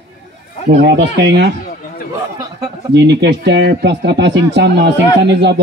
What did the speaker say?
Bolko ra·baskaenga. Jini Krister pass ka·ata Singchan, Singchanni jabo.